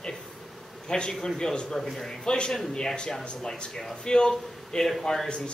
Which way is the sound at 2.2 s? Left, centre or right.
Left.